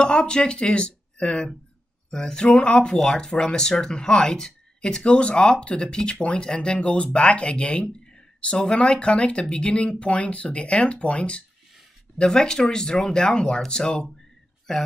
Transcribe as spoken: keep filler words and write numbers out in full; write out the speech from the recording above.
The object is uh, uh, thrown upward from a certain height. It goes up to the peak point and then goes back again. So when I connect the beginning point to the end point, the vector is drawn downward. So uh,